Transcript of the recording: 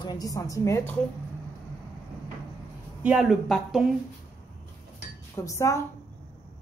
90 cm. Il y a le bâton comme ça.